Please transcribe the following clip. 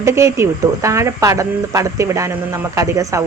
കയറ്റി വിട്ടു. താഴെ പടർത്തി വിടാനൊന്നും നമുക്കധികം.